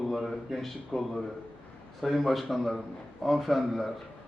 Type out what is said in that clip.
Kolları, gençlik kolları, sayın başkanlarım, hanımefendiler,